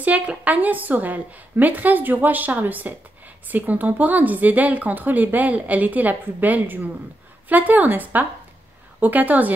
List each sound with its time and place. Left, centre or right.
0.4 s speech: right